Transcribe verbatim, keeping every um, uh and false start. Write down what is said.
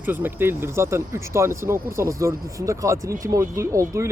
Çözmek değildir. Zaten üç tanesini okursanız dördüncüsünde katilin kim olduğu, olduğuyla.